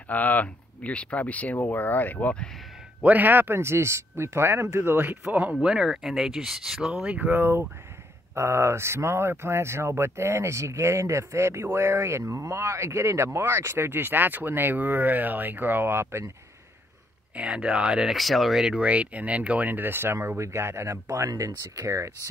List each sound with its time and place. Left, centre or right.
0.1 s speech: left
3.0 s speech: right
3.5 s speech: right
5.6 s speech: centre
7.1 s speech: right
7.3 s speech: right
8.4 s speech: right
17.4 s speech: centre
18.1 s speech: centre
18.8 s speech: right
19.7 s speech: right
20.3 s speech: right